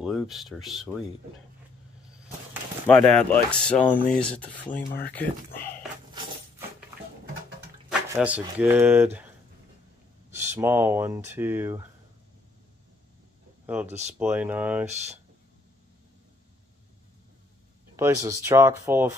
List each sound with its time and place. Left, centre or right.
0.0 s speech: centre
2.9 s speech: centre
8.1 s speech: centre
10.3 s speech: centre
13.8 s speech: centre
14.1 s speech: centre
17.9 s speech: centre